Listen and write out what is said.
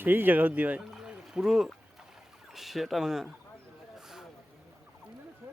সেই জায়গা দিয়ে ভাই পুরো সেটা ভাঙা।